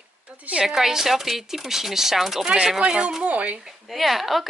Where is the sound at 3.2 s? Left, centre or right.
Right.